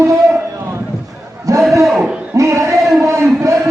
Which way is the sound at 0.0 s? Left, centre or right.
Right.